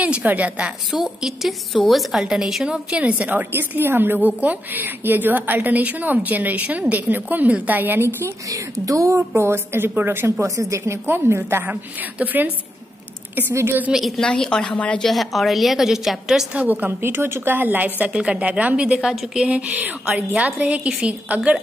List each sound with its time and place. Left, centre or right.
0.0 s a woman's voice: right
0.9 s a woman's voice: centre; by 8.1 s right
8.5 s a woman's voice: right
9.3 s speech: right
10.4 s a woman's voice: right
11.1 s speech: right
11.6 s a woman's voice: right
13.7 s a woman's voice: right
13.9 s a woman's voice: centre
14.2 s a woman's voice: centre
15.0 s a woman's voice: centre
16.5 s speech: right
18.1 s a woman's voice: centre